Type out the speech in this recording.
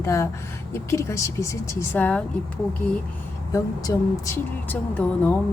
잎 길이가 12cm 이상, 잎폭이 0.7 정도.